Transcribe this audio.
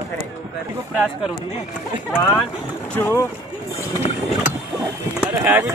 को प्रेस करो, ठीक है। 1 2। अरे है।